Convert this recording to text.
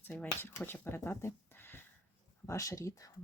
Цей вечір хоче передати ваш рід.